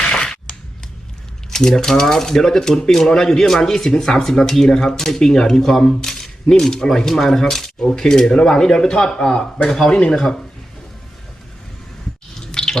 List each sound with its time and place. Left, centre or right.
0.0 s a sound: left
1.5 s speech: centre
12.5 s drip: centre